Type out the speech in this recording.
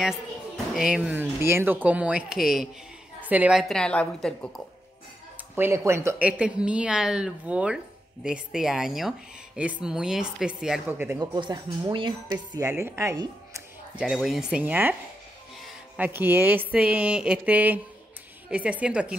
Viendo cómo es que se le va a entrar el agüita del coco. Pues les cuento, este es mi árbol de este año. Es muy especial porque tengo cosas muy especiales ahí. Ya les voy a enseñar. Aquí este asiento aquí.